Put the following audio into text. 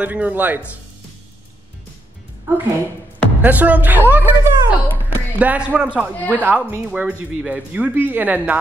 Living room lights. Okay. That's what I'm talking about. So cringe. That's what I'm talking. Without me, where would you be, babe? You would be in a